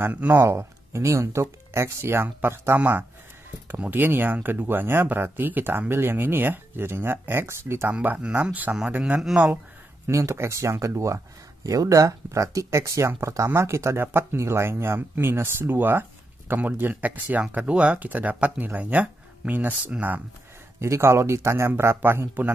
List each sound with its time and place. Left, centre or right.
0.3 s speech: right
2.8 s speech: right
7.9 s speech: right
9.3 s speech: centre
10.0 s speech: right
20.8 s speech: right